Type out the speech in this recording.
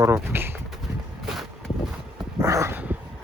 Короткий.